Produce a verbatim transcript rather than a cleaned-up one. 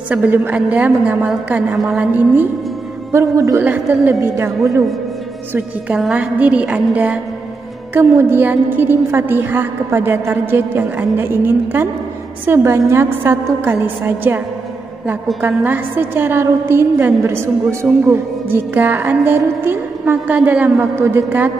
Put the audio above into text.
Sebelum Anda mengamalkan amalan ini, berwuduklah terlebih dahulu. Sucikanlah diri Anda. Kemudian kirim Fatihah kepada target yang Anda inginkan sebanyak satu kali saja. Lakukanlah secara rutin dan bersungguh-sungguh. Jika Anda rutin, maka dalam waktu dekat.